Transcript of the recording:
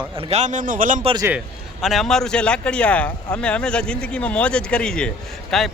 અને ગામ એમનું વલમપર છે અને અમારું છે લાકડિયા. અમે હંમેશા જિંદગીમાં મોજ જ કરી છે કાંઈ.